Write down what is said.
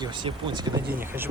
Ось японське на денег.